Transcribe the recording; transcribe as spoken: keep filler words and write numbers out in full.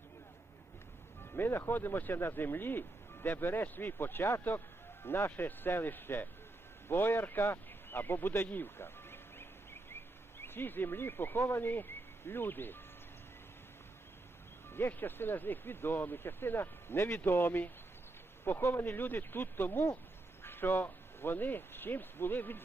Ми знаходимося на землі, де бере свій початок наше селище Боярка або Будаївка. В цій землі поховані люди. Є частина з них відомі, частина невідомі. Поховані люди тут тому, що вони чимсь були.